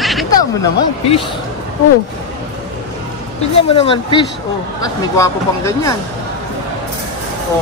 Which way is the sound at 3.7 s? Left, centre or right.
Centre.